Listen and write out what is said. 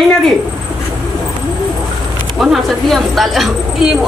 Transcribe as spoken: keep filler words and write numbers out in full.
नाকি? ओनहर से दियौ ने ताले ई।